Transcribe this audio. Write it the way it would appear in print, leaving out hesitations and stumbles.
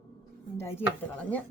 ഇതിന്റെ അരി എടുത്ത് കളഞ്ഞ്.